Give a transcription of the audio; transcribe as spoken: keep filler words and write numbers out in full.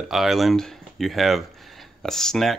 Island. You have a snack.